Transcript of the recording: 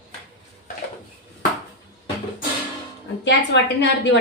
आणि त्याच वाटीने अर्धी वाटी.